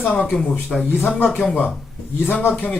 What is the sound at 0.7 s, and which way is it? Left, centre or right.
Speech, centre.